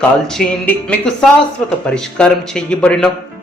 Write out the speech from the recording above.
Call చేయండి. మీకు శాశ్వత పరిష్కారం చేయబడిన.